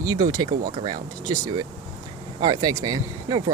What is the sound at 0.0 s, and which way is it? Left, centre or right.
Speech, centre.